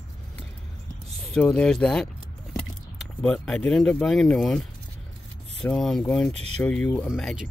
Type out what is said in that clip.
So there's that. But I did end up buying a new one. So I'm going to show you a magic.